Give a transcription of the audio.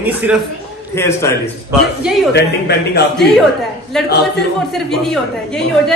सिर्फ hair stylist, यही होता है, डेंटिंग पेंटिंग आपकी यही होता है लड़कों में, सिर्फ और सिर्फ यही होता है, यही हो जाए।